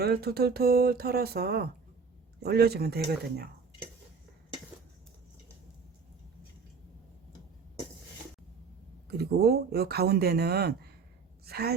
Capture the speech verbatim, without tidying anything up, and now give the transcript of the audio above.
톨톨톨 털어서 올려주면 되거든요. 그리고 요 가운데는 살.